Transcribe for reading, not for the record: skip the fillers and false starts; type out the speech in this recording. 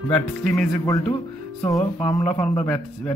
Wet steam is equal to, so formula from the wet